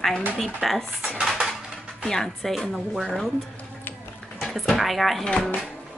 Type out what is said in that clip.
I'm the best fiance in the world because I got him